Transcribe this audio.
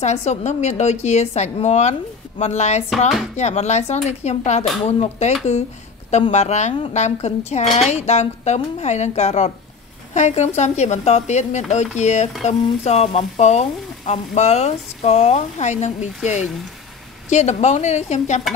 ម្សៅស៊ុបនោះមានដូចជាសាច់មាន់ បន្លែស្រស់ចាបន្លែស្រស់នេះខ្ញុំប្រើតែ4មុខទេគឺខ្ទឹមបារាំងដើមខិនឆាយដើមខ្ទឹមហើយនិងការ៉ុតហើយគ្រឿងផ្សំជាបន្តទៀតមានដូចជាខ្ទឹមសបំពងអំបិលស្ករហើយនិងប៊ីចេងជាដំបូងនេះខ្ញុំចាប់